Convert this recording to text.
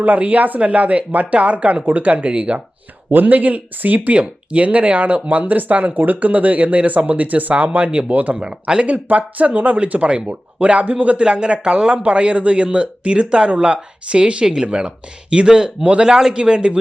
റിയാസിനല്ലാതെ മറ്റാർക്കാണ് കൊടുക്കാൻ കഴിയുക? ഒന്നുകിൽ CPM എങ്ങനെയാണ് മന്ത്രിസ്ഥാനം കൊടുക്കുന്നത് എന്നതിനെ സംബന്ധിച്ച് സാമാന്യ ബോധം വേണം. അല്ലെങ്കിൽ പച്ച നുണ വിളിച്ച് പറയുമ്പോൾ ഒരു അഭിമുഖത്തിൽ അങ്ങനെ കള്ളം പറയരുത് എന്ന് തിരുത്താനുള്ള ശേഷിയെങ്കിലും വേണം. ഇത് മുതലാളിക്ക് വേണ്ടി.